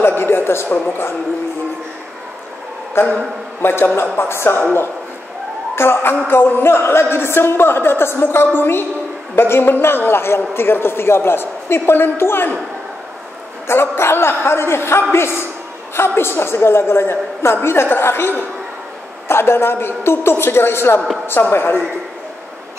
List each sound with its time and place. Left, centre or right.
0.0 s a sound: left
3.0 s a woman's voice: left
5.8 s a man's voice: left
13.7 s a woman's voice: left